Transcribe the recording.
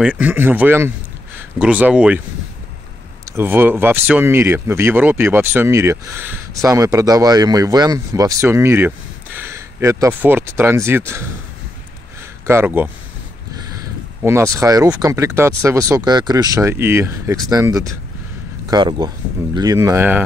Вэн грузовой во всем мире, в Европе и во всем мире. Самый продаваемый вэн во всем мире. Это Ford Transit Cargo. У нас high roof комплектация, высокая крыша и Extended Cargo. Длинная.